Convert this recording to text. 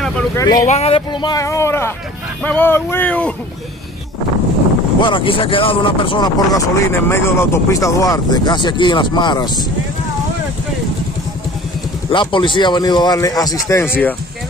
Lo van a desplumar ahora. Me voy, Wiu. Bueno, aquí se ha quedado una persona por gasolina en medio de la autopista Duarte, casi aquí en Las Maras. La policía ha venido a darle asistencia.